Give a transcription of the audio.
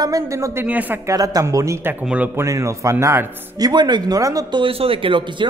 No tenía esa cara tan bonita como lo ponen en los fanarts. Y bueno, ignorando todo eso de que lo quisieron